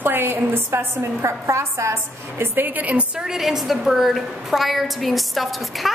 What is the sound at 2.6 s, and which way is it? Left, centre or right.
Speech, right.